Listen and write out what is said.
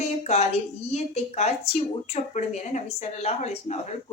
காதில் ஈயத்தை காய்ச்சி ஊற்றப்படும் என நபி ஸல்லல்லாஹு அலைஹி வஸல்லம் அவர்கள்.